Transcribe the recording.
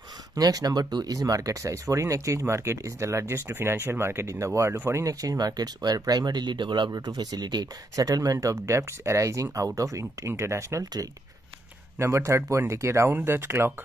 Next, number 2 is market size. Foreign exchange market is the largest financial market in the world. Foreign exchange markets were primarily developed to facilitate settlement of debts arising out of international trade. Number third point देखिए, round the clock.